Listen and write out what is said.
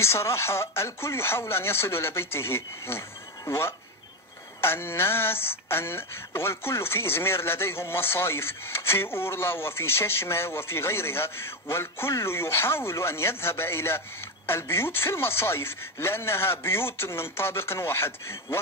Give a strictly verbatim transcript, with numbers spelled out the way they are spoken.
بصراحة الكل يحاول أن يصل إلى بيته، والناس أن والكل في إزمير لديهم مصايف في أورلا وفي ششمة وفي غيرها، والكل يحاول أن يذهب إلى البيوت في المصايف لأنها بيوت من طابق واحد.